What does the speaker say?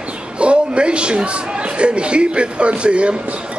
All nations, and heapeth unto him.